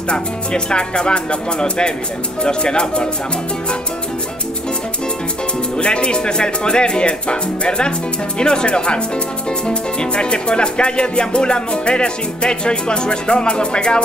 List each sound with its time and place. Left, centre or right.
0.1 s music: left
5.8 s music: left